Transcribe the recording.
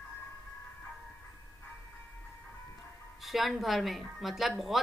क्षण भर में मतलब बहुत।